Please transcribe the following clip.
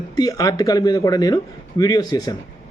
ప్రతి ఆర్టికల్ మీద కూడా నేను వీడియోస్ చేశాను.